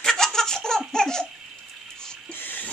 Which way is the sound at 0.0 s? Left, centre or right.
Centre.